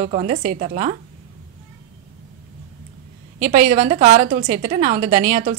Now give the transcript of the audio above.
வந்து சேர்த்துடலாம். இப்போ இது வந்து காரத்தூள் சேர்த்துட்டு நான் வந்து தனியாத்தூள்.